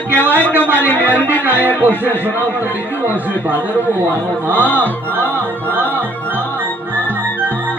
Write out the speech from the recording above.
કહેવાય કે મારી મેલડી નાયક હશે, સોનાવ બીજું હશે, ભાદરવો વાળો માં.